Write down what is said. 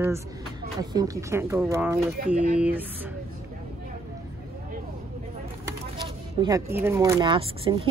I think you can't go wrong with these. We have even more masks in